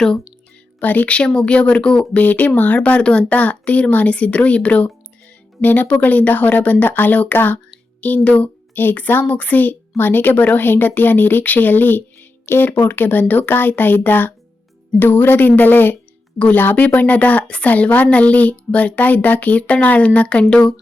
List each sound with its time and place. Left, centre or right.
0.8 s speech: left
2.1 s speech: left